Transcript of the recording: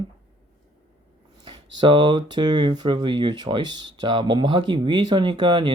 So to improve your choice. 자, 뭐뭐 하기 위해서니까.